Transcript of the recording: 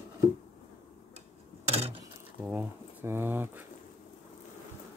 Хорошо. Так.